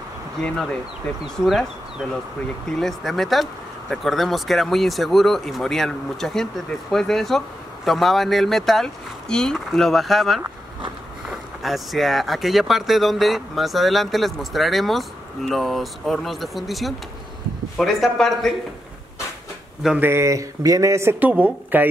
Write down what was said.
lleno de fisuras de los proyectiles de metal. Recordemos que era muy inseguro y morían mucha gente. Después de eso, tomaban el metal y lo bajaban hacia aquella parte donde más adelante les mostraremos los hornos de fundición. Por esta parte, donde viene ese tubo, cae.